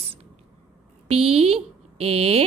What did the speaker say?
P A.